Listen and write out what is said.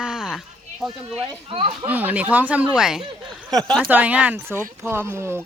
ของชำรวย นี่ของชำรวย มาซอยงานศพพ่อหมู่